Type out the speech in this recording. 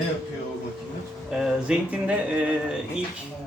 Ne yapıyor o makine? Zeytinde ilk